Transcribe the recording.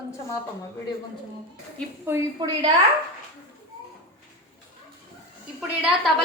కొంచెం ఆపమ్మ వీడియో కొంచెం. ఇప్పుడు ఈడ తబలా.